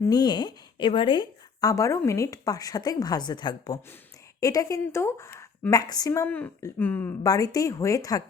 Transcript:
নিয়ে এবারে আবারও মিনিট 5-7 ভাজতে থাকবো। এটা কিন্তু ম্যাক্সিমাম বাড়িতেই হয়ে থাকে।